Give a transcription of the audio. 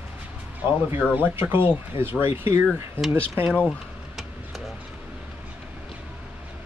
All of your electrical is right here in this panel.